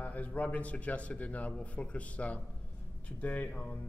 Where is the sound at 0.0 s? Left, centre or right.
Left.